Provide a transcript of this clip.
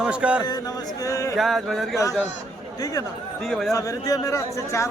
नमस्कार. नमस्कार. क्या है आज बाजार की हालचाल? ठीक है ना. ठीक है बाजार. सवेरे दिया मेरा चार.